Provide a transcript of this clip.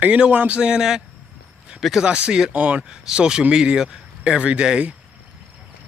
And you know why I'm saying that? Because I see it on social media every day.